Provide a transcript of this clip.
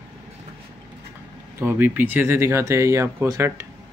तो अभी पीछे से दिखाते हैं ये आपको सेट।